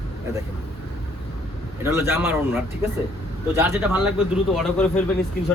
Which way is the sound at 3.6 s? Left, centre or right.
Centre.